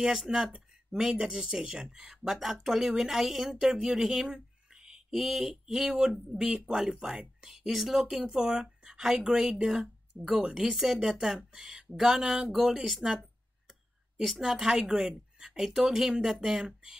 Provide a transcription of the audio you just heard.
He has not made the decision. But actually, when I interviewed him, he would be qualified. He's looking for high grade gold. He said that Ghana gold is not high grade. I told him that.